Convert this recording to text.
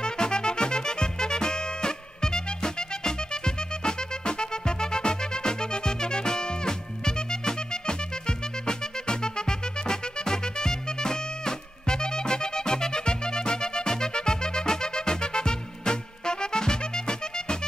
(no speech)